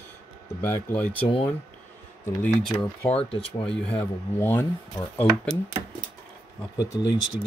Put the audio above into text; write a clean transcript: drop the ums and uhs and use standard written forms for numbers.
The backlight's on. The leads are apart. That's why you have a 1 or open. I'll put the leads together.